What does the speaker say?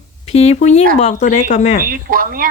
ผีผู้หญิงบอกตัวใดก่อนแม่ ผีผัวเมีย